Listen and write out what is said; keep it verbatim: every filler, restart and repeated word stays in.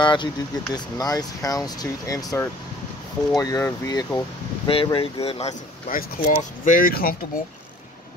You do get this nice houndstooth insert for your vehicle. Very, very good. Nice, nice cloth. Very comfortable.